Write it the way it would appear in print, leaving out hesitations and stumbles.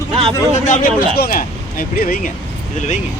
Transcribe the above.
அப்படியே பிடிச்சிக்கோங்க. இப்படியே வைங்க, இதில் வைங்க.